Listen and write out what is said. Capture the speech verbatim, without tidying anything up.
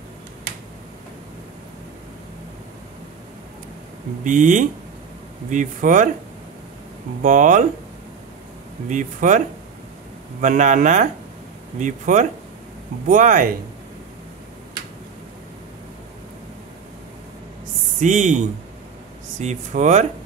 B, B for ball, B for banana, B for boy. C, C for